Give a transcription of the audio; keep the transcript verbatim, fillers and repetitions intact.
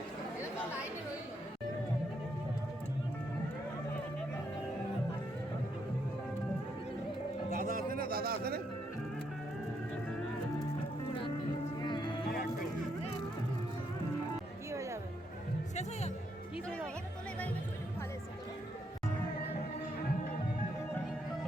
দাদা আছে না, দাদা আছে না? কি হয়ে যাবে? শেষ হয়ে যাবে। কি শেষ হবে?